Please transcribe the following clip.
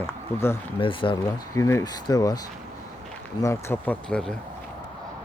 Bu da mezarlar. Yine üstte var. Bunlar kapakları.